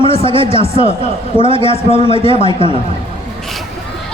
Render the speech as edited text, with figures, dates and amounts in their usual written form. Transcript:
सगळ्यात जास्त कोणाला गॅस प्रॉब्लेम माहिती आहे? बायकांना.